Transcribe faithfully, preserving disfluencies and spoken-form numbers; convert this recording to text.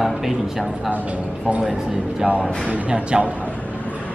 杯底香它的风味是比较有点像焦糖。